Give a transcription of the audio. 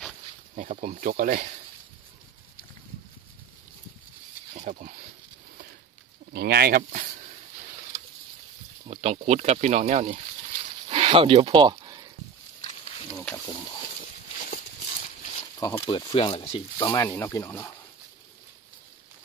นี่ครับผม จกเอาเลย นี่ครับผม ง่ายๆ ครับ บ่ต้องขุดครับพี่น้องแนวนี้ เอาเดี๋ยวพอ นี่ครับผม พอเขาเปิดเฟืองแล้วก็สิประมาณนี้เนาะพี่น้องเนาะ